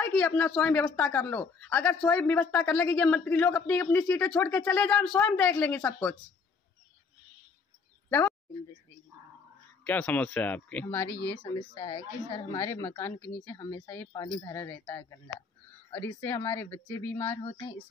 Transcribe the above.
कि अपना स्वयं व्यवस्था कर लो। अगर स्वयं व्यवस्था कर लेंगे, ये मंत्री लोग अपनी अपनी सीटें छोड़ के चले जाए, हम स्वयं देख लेंगे सब कुछ। देखो, क्या समस्या है आपकी? हमारी ये समस्या है कि सर हमारे मकान के नीचे हमेशा ये पानी भरा रहता है गंदा, और इससे हमारे बच्चे बीमार होते हैं।